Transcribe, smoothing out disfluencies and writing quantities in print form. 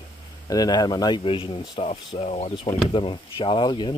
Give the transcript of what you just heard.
And then I had my night vision and stuff. So I just want to give them a shout out again.